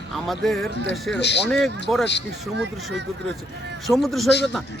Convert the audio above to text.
আমাদের দেশের অনেক বড় একটি সমুদ্র সৈকত রয়েছে। সমুদ্র সৈকত না,